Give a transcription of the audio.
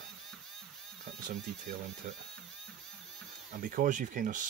Cutting some detail into it. And because you've kind of